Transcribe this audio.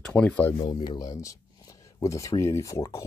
25mm lens with a 384